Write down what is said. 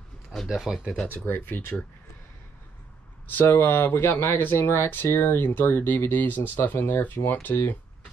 I definitely think that's a great feature. So we got magazine racks here. You can throw your DVDs and stuff in there if you want to.